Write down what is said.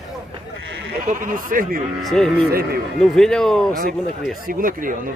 Eu tô pedindo 6 mil. 6 mil. 6 mil. Novilha ou segunda cria? Segunda cria.